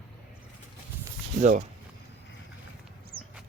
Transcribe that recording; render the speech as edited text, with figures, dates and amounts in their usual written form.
જો.